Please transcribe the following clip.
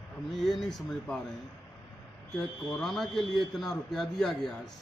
हम ये नहीं समझ पा रहे हैं कि कोरोना के लिए इतना रुपया दिया गया।